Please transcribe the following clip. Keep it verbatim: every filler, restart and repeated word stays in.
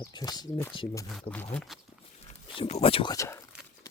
잡초 씨매치만 하고 뭐 좀 뽑아주고 가자.